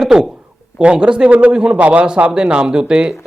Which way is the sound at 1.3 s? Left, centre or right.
Right.